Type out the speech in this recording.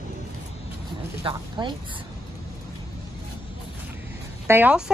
The dock plates. They also